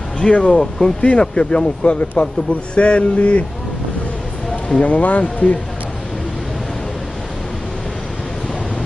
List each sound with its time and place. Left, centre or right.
0.2 s speech: left
0.6 s speech: centre
1.0 s speech: left
4.5 s a sound: left
4.8 s speech: left